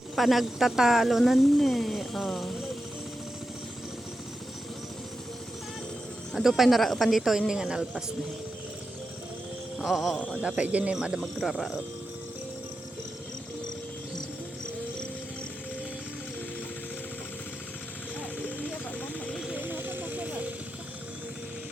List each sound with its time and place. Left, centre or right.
0.2 s a woman's voice: centre
6.3 s speech: centre
7.3 s a woman's voice: centre
9.7 s music: centre
10.2 s a man's voice: left
10.6 s speech: right
11.3 s speech: centre
18.2 s a sound: left
19.6 s vehicle: right